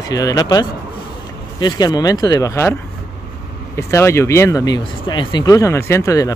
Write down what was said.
Ciudad de La Paz, es que al momento de bajar estaba lloviendo, amigos. Incluso en el centro de La